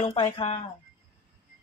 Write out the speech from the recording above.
ลงไปค่ะ